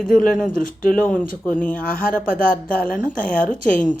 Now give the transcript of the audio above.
అతిథులను దృష్టిలో ఉంచుకొని ఆహార పదార్థాలను తయారు చేయించాలి.